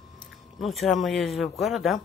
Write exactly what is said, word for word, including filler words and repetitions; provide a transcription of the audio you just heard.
Ну, вчера мы ездили в город, да?